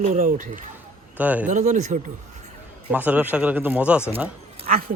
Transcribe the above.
ওরা ওঠে। তাই? দুজনই ছোট। মাছের ব্যবসা করে কিন্তু মজা আছে না? আছে।